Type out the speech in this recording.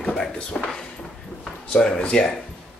Go back this way. So anyways, yeah.